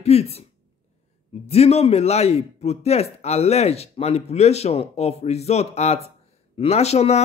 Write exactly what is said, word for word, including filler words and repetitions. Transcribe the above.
Repeat, Dino Melaye protest alleged manipulation of result at National.